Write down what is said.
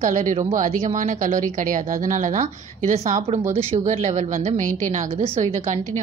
Calorie ரொம்ப அதிகமான calorie கிடையாது. அதனால தான் இதை சாப்பிடும்போது சுகர் லெவல் வந்து மெயின்டைன் ஆகுது. ஸோ இதை கண்டினியூ.